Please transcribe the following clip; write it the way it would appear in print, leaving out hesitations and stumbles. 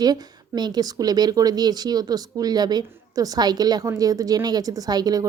মেয়েকে স্কুলে বের করে দিয়েছি, ও তো স্কুল যাবে। তো সাইকেল এখন যেহেতু জেনে গেছে, তো সাইকেলে।